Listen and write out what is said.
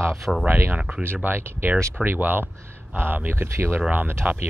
For riding on a cruiser bike. Airs pretty well. You could feel it around the top of